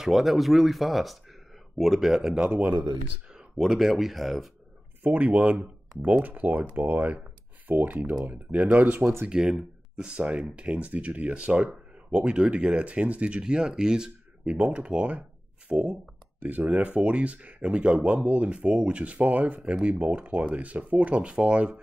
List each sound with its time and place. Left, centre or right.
0.0 s speech: centre
2.5 s speech: right
3.3 s speech: centre
5.0 s speech: right
9.3 s speech: centre
14.4 s speech: right